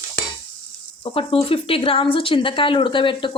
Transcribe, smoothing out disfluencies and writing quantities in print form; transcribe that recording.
ఒక 250 గ్రామ్స్ చింతకాయలు ఉడకబెట్టుకో.